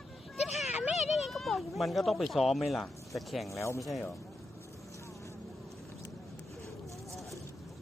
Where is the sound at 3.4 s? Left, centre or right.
Left.